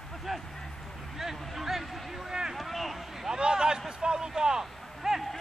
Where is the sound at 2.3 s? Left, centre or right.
Centre.